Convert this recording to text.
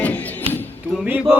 তুমি।